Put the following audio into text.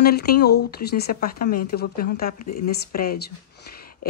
Ele tem outros nesse apartamento, eu vou perguntar nesse prédio.